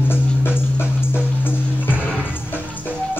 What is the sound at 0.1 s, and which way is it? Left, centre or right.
Music, left.